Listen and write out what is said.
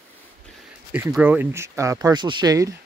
It can grow in partial shade.